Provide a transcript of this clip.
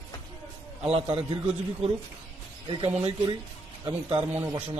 আল্লাহ তারা দীর্ঘজীবী করুক এই কামনাই করি এবং তার মনোবাসনা।